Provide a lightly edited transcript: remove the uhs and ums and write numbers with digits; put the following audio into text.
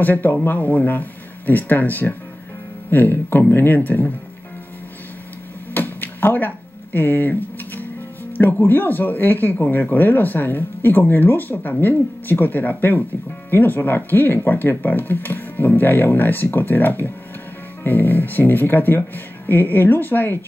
Se toma una distancia conveniente, ¿no? Ahora, lo curioso es que con el correr de los años y con el uso también psicoterapéutico, y no solo aquí, en cualquier parte donde haya una psicoterapia significativa, el uso ha hecho